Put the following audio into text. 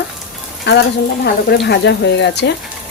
আদা রসুনটা ভালো করে ভাজা হয়ে গেছে।